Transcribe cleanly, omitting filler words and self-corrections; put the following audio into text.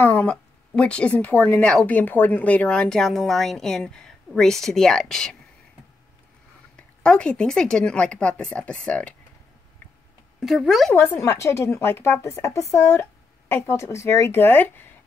Which is important, and that will be important later on down the line in Race to the Edge. Okay, things I didn't like about this episode. There really wasn't much I didn't like about this episode. I felt it was very good.